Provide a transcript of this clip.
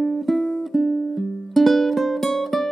(no speech)